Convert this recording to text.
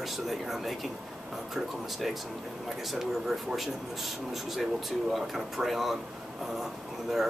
So that you're not making critical mistakes. And like I said, we were very fortunate. Moose was able to kind of prey on one of their